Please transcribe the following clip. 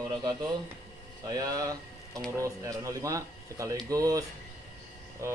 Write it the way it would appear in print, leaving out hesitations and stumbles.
Wabarakatuh. Saya pengurus RW 05 sekaligus.